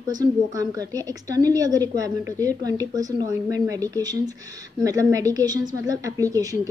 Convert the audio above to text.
वो काम करती है। एक्सटर्नली अगर रिक्वायरमेंट होती है तो 20% ऑइंटमेंट, मेडिकेशंस मतलब एप्लीकेशन।